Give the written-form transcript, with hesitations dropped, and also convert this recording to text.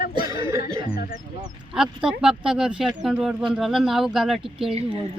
ಅಕ್ಕ ಪಕ್ಕದಾಗವ್ರು ಶೆಟ್ಕೊಂಡು ಓಡ್ ಬಂದ್ರಲ್ಲ, ನಾವು ಗಲಾಟೆ ಕೇಳಿ ಓಡ್.